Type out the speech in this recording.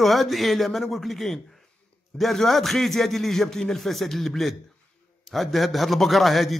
هاد الاعلام، أنا نقول لك اللي كاين، دارتو هاد خيتي هادي اللي جابت لنا الفساد للبلاد، هاد البقرة هادي.